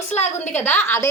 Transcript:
లాగా ఉంది కదా, అదే.